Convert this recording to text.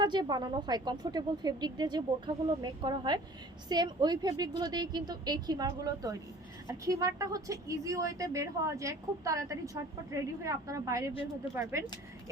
যে বানানো হয় কমফোর্টেবল ফেব্রিক দিয়ে যে বোরখাগুলো মেক করা হয়, সেম ওই ফেব্রিকগুলো দিয়েই কিন্তু এই খিমারগুলো তৈরি। আর খিমারটা হচ্ছে ইজি ওয়েতে বের হওয়া যায়, খুব তাড়াতাড়ি ঝটপট রেডি হয়ে আপনারা বাইরে বের হতে পারবেন।